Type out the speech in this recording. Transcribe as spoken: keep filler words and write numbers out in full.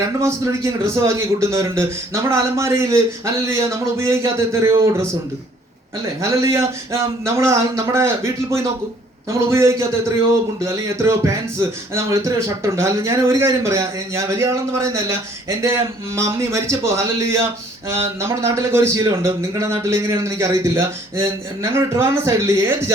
രണ്ട് മാസത്തിലൊരിക്കൽ ഡ്രസ്സ് വാങ്ങി കൂട്ടുന്നവരുണ്ട്. നമ്മുടെ അലമാരയിൽ ഹല്ലേലൂയ നമ്മൾ ഉപയോഗിക്കാത്ത എത്രയോ ഡ്രസ്സുണ്ട്, അല്ലേ? ഹല്ലേലൂയ. നമ്മൾ നമ്മുടെ വീട്ടിൽ പോയി നോക്കൂ, നമ്മൾ ഉപയോഗിക്കാത്ത എത്രയോ മുണ്ട്, അല്ലെങ്കിൽ എത്രയോ പാൻസ്, നമ്മൾ എത്രയോ ഷർട്ടുണ്ട്. അല്ല, ഞാൻ ഒരു കാര്യം പറയാം, ഏ, ഞാൻ വലിയ ആളെന്ന് പറയുന്നതല്ല. എന്റെ മമ്മി മരിച്ചപ്പോൾ ഹല്ലേലൂയ, ആ, നമ്മുടെ നാട്ടിലൊക്കെ ഒരു ശീലമുണ്ട്, നിങ്ങളുടെ നാട്ടിൽ എങ്ങനെയാണെന്ന് എനിക്ക് അറിയത്തില്ല. ഞങ്ങളുടെ ട്രിവാൻഡ്രം സൈഡിൽ ഏത്